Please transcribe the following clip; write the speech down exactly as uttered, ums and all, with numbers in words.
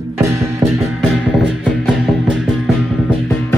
(no speech)